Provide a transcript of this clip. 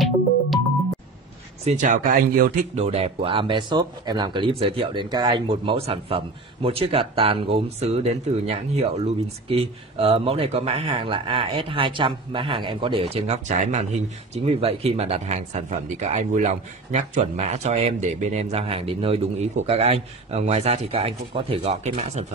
Xin chào các anh yêu thích đồ đẹp của Ambe Shop. Em làm clip giới thiệu đến các anh một mẫu sản phẩm, một chiếc gạt tàn gốm sứ đến từ nhãn hiệu Lubinski. Mẫu này có mã hàng là AS200, mã hàng em có để ở trên góc trái màn hình. Chính vì vậy khi mà đặt hàng sản phẩm thì các anh vui lòng nhắc chuẩn mã cho em để bên em giao hàng đến nơi đúng ý của các anh. Ngoài ra thì các anh cũng có thể gõ cái mã sản phẩm.